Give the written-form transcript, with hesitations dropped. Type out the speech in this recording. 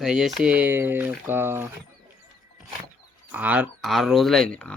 Try చేసి ఒక 6 రోజులైంది.